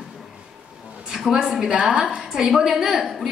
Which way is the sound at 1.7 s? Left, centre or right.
Right.